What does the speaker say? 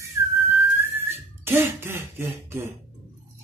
Ke ke ke ke.